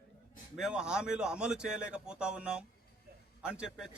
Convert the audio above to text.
మేము హామీలు అమలు చేయలేకపోతా ఉన్నాం అని చెప్పే.